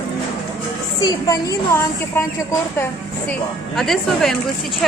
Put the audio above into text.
Sì, panino anche Franciacorta, sì. Adesso vengo, sì.